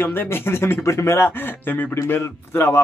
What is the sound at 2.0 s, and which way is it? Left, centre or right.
Speech, left.